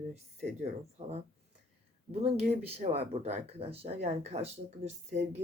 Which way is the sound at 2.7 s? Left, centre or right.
Right.